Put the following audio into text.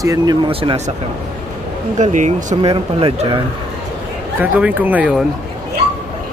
Yan yung mga sinasakyan. Ang galing. So meron pala dyan. Gagawin ko ngayon,